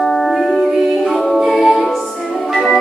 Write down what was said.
Dirigenderse.